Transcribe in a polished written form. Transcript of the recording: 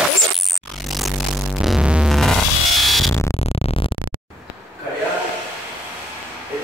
Kalya.